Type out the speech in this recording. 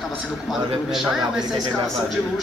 Acaba sendo ocupada pelo Michael, essa é a escalação de luxo.